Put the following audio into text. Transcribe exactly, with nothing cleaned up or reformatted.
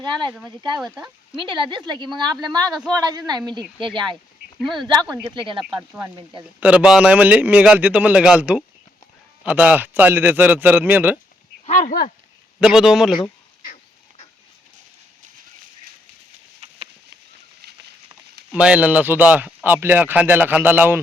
घालायचं म्हणजे काय होतं, मेंढीला दिसलं की मग आपल्या मागं सोडायचीच नाही मेंढी त्याची आई, म्हणून झाकून घेतलं त्याला पार तुवान बिन त्याचं. तर बा नाही म्हणले मी घालते, तर म्हणलं घालतो. आता चालले ते चरत चरत मेंढर. हार हो. दब दब म्हणलं तो. महिलांना सुद्धा आपल्या खांद्याला खांदा लावून.